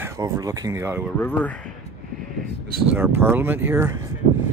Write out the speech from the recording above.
Overlooking the Ottawa River. This is our parliament here.